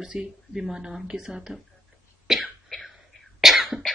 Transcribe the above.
उसी बिमा नाम के साथ अब।